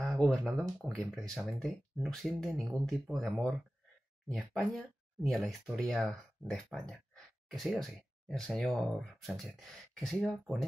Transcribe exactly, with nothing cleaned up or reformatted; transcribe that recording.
Gobernando con quien precisamente no siente ningún tipo de amor ni a España ni a la historia de España. Que siga así el señor Sánchez, que siga con